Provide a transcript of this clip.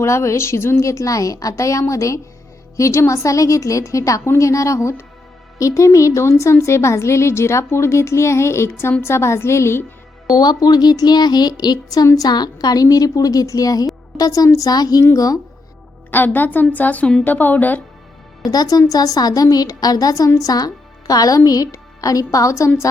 थोडा वेळ शिजून घेतला आहे. आता यामध्ये हे जे मसाले घेतलेत हे टाकून घेणार आहोत. इथे मी 2 चमचे भाजलेली जिरा पूड घेतली आहे, 1 चमचा भाजलेली ओवा पूड घेतली आहे, 1 चमचा काळी मिरी पूड घेतली आहे, छोटा चमचा हिंग, अर्धा चमचा सुंठ पावडर, अर्धा चमचा साधं मीठ, अर्धा चमचा काळं मीठ आणि पाव चमचा.